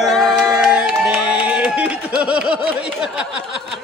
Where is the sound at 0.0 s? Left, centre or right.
Centre.